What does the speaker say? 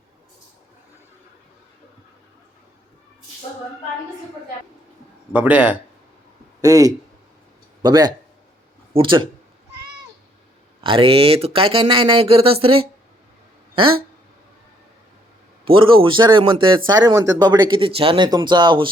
भगवान, पाणी कसलं पडतंय? बाबड्या, ए बाब्या, उठ चल. अरे तू काय काय नाही नाही करत असत रे? हा, पोरग हुशार आहे म्हणतात, सारे म्हणतात, बाबड्या किती छान आहे तुमचा हुशार.